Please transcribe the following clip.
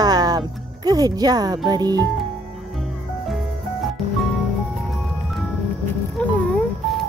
Good job, buddy.